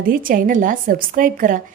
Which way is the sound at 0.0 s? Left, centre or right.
Right.